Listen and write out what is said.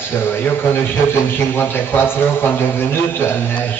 Io ho conosciuto in 54 quando è venuto a Nashville.